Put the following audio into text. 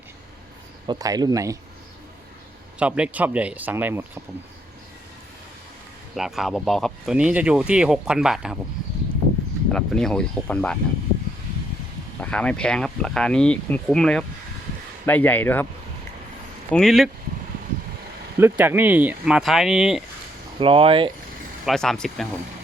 รถไถรุ่นไหน ชอบเล็กชอบใหญ่สั่งได้หมดครับผม ราคาเบาๆครับ ตัวนี้จะอยู่ที่6,000 บาทนะครับผม สำหรับตัวนี้6,000 บาทนะครับ ราคาไม่แพงครับ ราคานี้คุ้มๆเลยครับ ได้ใหญ่ด้วยครับ ตรงนี้ลึก ลึกจากนี่มาท้ายนี้130นะครับผม